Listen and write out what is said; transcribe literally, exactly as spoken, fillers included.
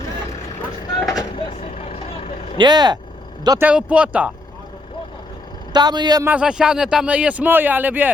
Nie, do tego płota. Tam je ma zasiane, tam jest moje, ale wiesz.